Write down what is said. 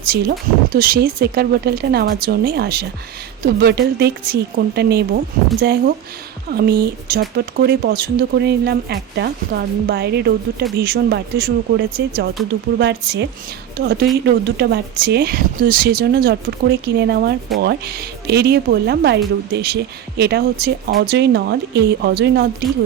ছিল, তো সেই সেকার বোতলটা নেওয়ার জন্যই আসা। তো বোতল দেখছি কোনটা নেব। যাই হোক, আমি ঝটপট করে পছন্দ করে নিলাম একটা, কারণ বাইরে রোদ্দুরটা ভীষণ বাড়তে শুরু করেছে, যত দুপুর বাড়ছে ততই রোদ্দুরটা বাড়ছে। তো সেজন্য ঝটপট করে কিনে নেওয়ার পর বেরিয়ে পড়লাম বাড়ির উদ্দেশ্যে। এটা হচ্ছে অজয় নদ। এই অজয় নদটি।